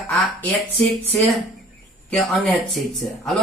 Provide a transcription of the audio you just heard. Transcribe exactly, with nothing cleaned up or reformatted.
આ ઐચ્છિક છે કે અનૈચ્છિક છે? હાલો.